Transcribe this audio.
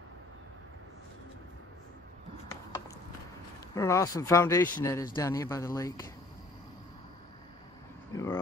What an awesome foundation that is down here by the lake. We're